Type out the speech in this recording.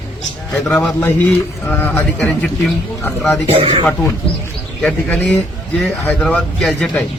हैदराबादलाही अधिकाऱ्यांची टीम 18 अधिकाऱ्यांची पाठवून त्या ठिकाणी जे हैदराबाद गॅजेट आहे.